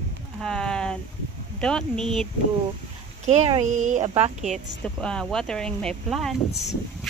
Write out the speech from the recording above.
Don't need to carry a buckets to watering my plants.